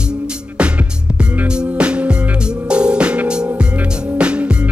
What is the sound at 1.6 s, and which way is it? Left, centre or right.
Music, centre.